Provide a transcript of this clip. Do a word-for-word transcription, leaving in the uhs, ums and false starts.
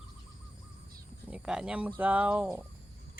บรรยากาศยามมื้อเช้า